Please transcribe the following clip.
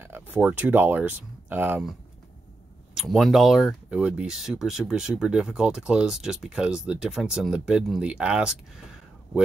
for $2. $1, it would be super, super, super difficult to close just because the difference in the bid and the ask.